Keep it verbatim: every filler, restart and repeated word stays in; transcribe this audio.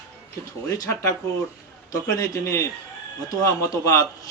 কিন্তু হরিচাঁদ ঠাকুর তখনই তিনি ফতোয়া মতবাদ।